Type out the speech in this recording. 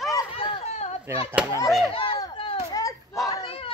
Levantarla, hombre.